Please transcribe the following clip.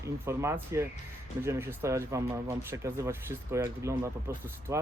Informacje. Będziemy się starać Wam przekazywać wszystko, jak wygląda po prostu sytuacja.